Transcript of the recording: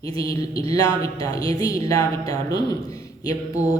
எது இல்லாவிட்டாலும் எப்போதும்.